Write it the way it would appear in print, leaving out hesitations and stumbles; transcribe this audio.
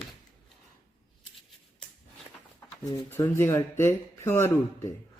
전쟁할 때, 평화로울 때.